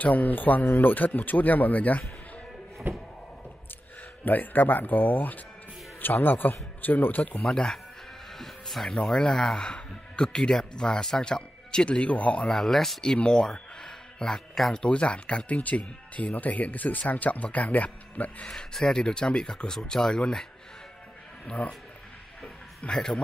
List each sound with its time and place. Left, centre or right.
0.0 s speech: left
2.9 s a sound: right
4.2 s a man's voice: left
7.4 s speech: centre; by 12.4 s left
12.4 s speech: centre; by 18.5 s left
18.5 s speech: centre
21.5 s speech: centre
22.4 s a sound: centre